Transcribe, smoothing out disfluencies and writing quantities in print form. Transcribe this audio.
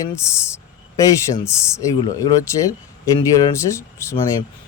Patience, এগুলো হচ্ছে এন্ডিওরেন্সের মানে।